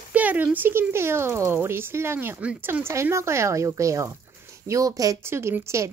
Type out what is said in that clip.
특별 음식인데요. 우리 신랑이 엄청 잘 먹어요. 요거요. 요 배추김치에.